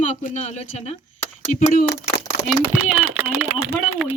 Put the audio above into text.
మాకున్న ఆలోచన. ఇప్పుడు ఎంపీ అవ్వడము.